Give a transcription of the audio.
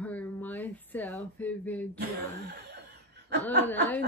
Myself a bit dry. And I